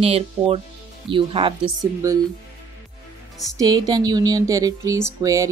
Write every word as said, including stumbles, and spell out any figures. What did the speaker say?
Airport, you have the symbol. State and union territory square.